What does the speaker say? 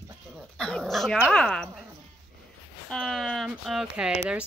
Good job. Okay, there's